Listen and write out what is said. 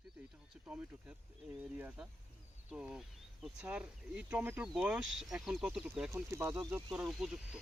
এটা হচ্ছে টমেটো ক্ষেত এই এরিয়াটা। তো স্যার, এই টমেটোর বয়স এখন কতটুকু? এখন কি বাজারজাত করার উপযুক্ত?